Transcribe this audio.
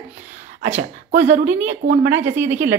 अच्छा, कोई ज़रूरी नहीं है कोन बनाए, जैसे ये देखिए।